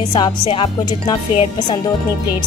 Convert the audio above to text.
हिसाब से आपको जितना फ्लेयर पसंद हो उतनी प्लेट्स।